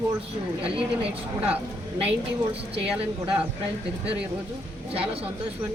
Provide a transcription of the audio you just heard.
Volts LED lights కూడా 90 volts చేయాలని కూడా అభిప్రాయం తెలిపారు. ఈరోజు చాలా సంతోషం.